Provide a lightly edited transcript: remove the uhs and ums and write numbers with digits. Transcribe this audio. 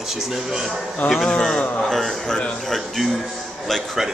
She's never given her due like credit.